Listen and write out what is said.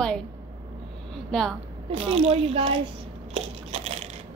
Now. There's three more, you guys.